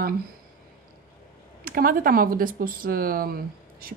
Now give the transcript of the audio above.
Cam atât am avut de spus și.